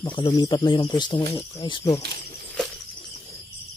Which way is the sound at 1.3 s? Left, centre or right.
Left.